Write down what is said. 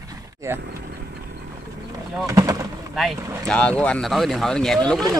Dạ. Vô. Đây. Trời của anh là tối điện thoại nó nhẹp lúc đúng.